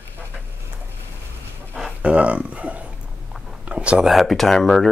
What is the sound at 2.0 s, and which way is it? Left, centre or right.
Speech, right.